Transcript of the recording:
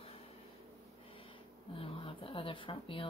And then we'll have the other front wheel.